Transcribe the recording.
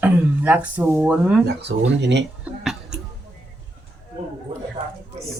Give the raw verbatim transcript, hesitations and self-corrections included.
หลักศูนย์ หลักศูนย์ทีนี้